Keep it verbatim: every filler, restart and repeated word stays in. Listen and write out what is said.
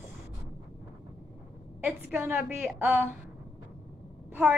It's gonna be a party.